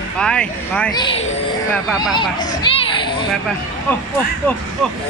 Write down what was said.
ไปไป ไปไปไปไป ไปไปโอ้โอ้โอ้โอ้